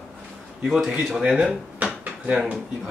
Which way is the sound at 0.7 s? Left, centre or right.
Centre.